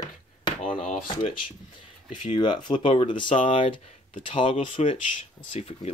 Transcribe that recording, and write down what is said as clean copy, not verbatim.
On-off switch. If you flip over to the side, the toggle switch, let's see if we can get